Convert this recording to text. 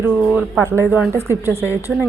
మీరు పర్లేదు అంటే స్కిప్ చేసేయచ్చు. నేను.